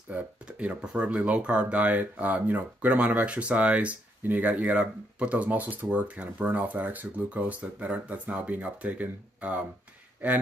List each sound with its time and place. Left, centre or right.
0.1 s speech: right